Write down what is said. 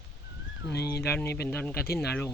นี่ด้านนี้เป็นด้านกระถินนรงค์